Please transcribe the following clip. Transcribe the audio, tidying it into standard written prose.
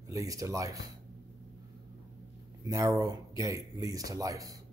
leads to life. Narrow gate leads to life.